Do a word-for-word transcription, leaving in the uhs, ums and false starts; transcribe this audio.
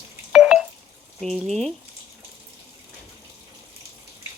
Really?